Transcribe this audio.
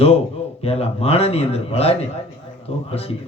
જો પેલા માણાની અંદર ભળાય ને તો પછી.